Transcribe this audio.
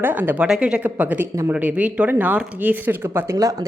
அந்த வடகிழக்கு பகுதி, நம்மளுடைய வீட்டோட நார்த் ஈஸ்ட் இருக்குது பார்த்தீங்களா, அந்த